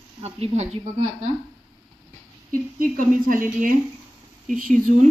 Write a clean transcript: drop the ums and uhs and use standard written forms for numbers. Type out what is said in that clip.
आपली भाजी बघा आता किती कमी झालेली आहे ती शिजून.